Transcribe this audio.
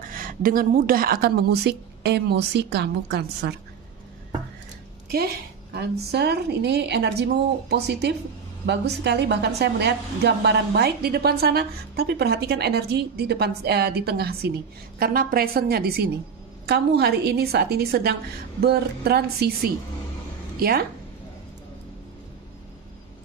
Dengan mudah akan mengusik emosi kamu, Cancer. Oke, Cancer, ini energimu positif, bagus sekali. Bahkan saya melihat gambaran baik di depan sana, tapi perhatikan energi di depan, di tengah sini, karena presentnya di sini. Kamu hari ini saat ini sedang bertransisi, ya.